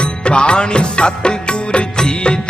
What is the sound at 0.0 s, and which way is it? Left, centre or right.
Music, left.